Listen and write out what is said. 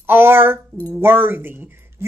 are worthy.